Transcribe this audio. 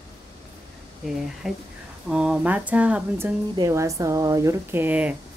예, 마차 화분 정리대 와서 요렇게.